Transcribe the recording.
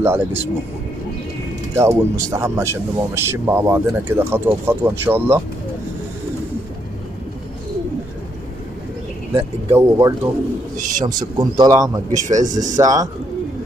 على جسمه. ده أول مستحمى عشان نبقى ماشيين مع بعضنا كده خطوة بخطوة ان شاء الله. لا الجو برضو الشمس تكون طالعه، ما تجيش في عز الساعة.